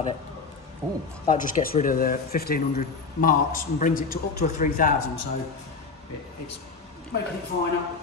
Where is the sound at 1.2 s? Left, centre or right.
Left.